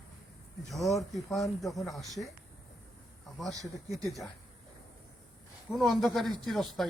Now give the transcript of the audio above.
ঝড় তুফান যখন আসে আবার সেটা কেটে যায়, কোনো অন্ধকারই চিরস্থায়ী।